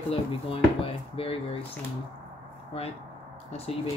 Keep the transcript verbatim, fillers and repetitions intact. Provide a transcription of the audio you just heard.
Will be going away very, very soon, right? I see you being.